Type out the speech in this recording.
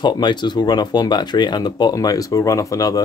Top motors will run off one battery and the bottom motors will run off another.